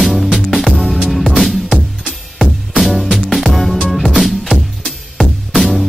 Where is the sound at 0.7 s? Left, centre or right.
Centre.